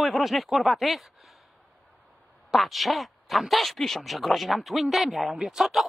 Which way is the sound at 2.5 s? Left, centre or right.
Centre.